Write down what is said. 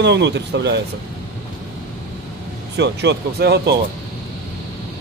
Воно внутрь вставляється. Все, чітко, все готово.